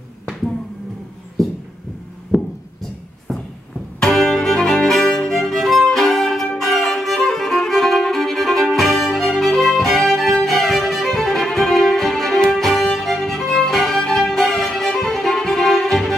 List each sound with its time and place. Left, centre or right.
2.3 s a sound: centre
4.0 s music: centre
6.6 s violin: centre
13.0 s music: centre